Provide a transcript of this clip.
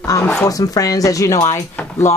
For some friends. As you know, I lost.